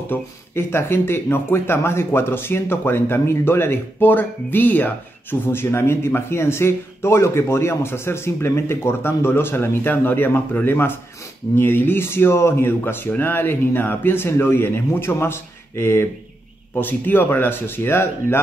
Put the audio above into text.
Esta gente nos cuesta más de $440.000 por día su funcionamiento. Imagínense todo lo que podríamos hacer simplemente cortándolos a la mitad. No habría más problemas ni edilicios, ni educacionales, ni nada. Piénsenlo bien, es mucho más positiva para la sociedad la